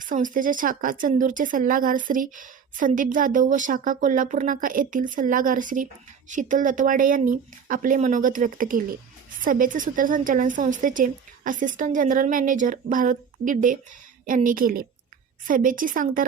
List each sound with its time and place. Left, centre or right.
0.0 s speech: right